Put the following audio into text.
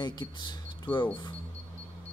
Make it 12.